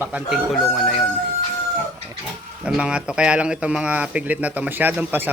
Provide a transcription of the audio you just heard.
Bakanting kulungan na yon. Okay. Ng mga to, kaya lang itong mga piglet na to masyadong.